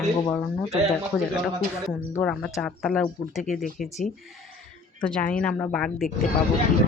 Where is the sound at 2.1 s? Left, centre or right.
Centre.